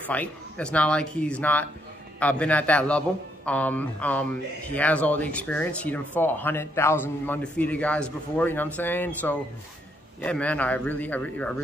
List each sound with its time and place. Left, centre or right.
0.1 s speech: centre